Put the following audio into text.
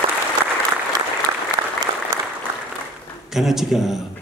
Kana achi gaa.